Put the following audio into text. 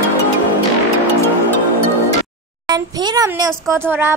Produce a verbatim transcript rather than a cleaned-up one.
And फिर हमने उसको थोड़ा।